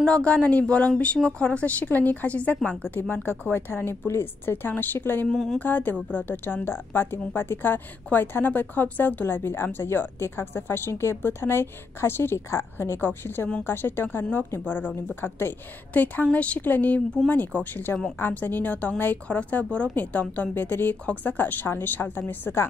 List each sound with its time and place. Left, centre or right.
0.0 s a woman's voice: centre
2.9 s a woman's voice: left
5.3 s speech: centre
5.6 s a woman's voice: left